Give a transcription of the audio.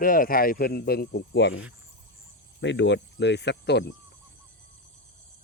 เด้อถ่ายเพิ่นเบิ่งกว้างๆไม่โดดเลยสักต้น